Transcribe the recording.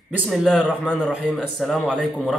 بسم الله الرحمن الرحيم. السلام عليكم ورحمة.